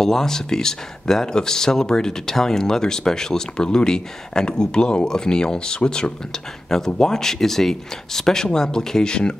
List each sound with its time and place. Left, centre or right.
0.0 s speech: centre